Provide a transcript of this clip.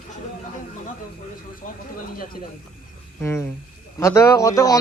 হুম, অত অত।